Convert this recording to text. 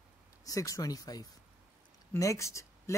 625. Next,